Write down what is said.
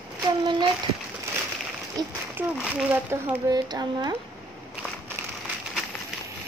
একটা মিনিট, একটু ঘোরাতে হবে এটা আমার।